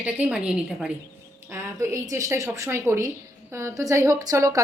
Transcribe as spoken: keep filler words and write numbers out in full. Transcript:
এটাকেই মানিয়ে নিতে পারি। তো এই চেষ্টাই সবসময় করি। তো যাই হোক, চলো।